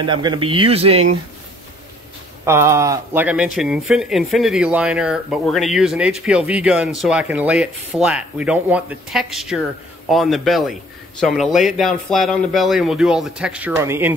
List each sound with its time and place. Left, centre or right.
0.0 s speech: centre
2.4 s speech: centre